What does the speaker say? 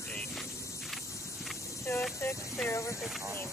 206, clear over 15.